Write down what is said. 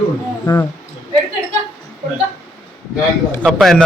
എടുക്ക, എടുക്ക, കൊടുക്ക. അപ്പ എന്നാ?